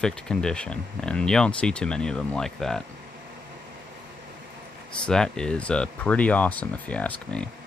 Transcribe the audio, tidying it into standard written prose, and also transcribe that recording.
Perfect condition, and you don't see too many of them like that. So that is pretty awesome if you ask me.